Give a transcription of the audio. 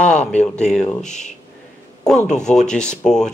Ah, meu Deus, quando vou dispor